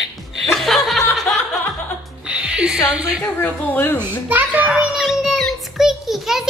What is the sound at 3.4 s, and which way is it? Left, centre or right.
Speech, left.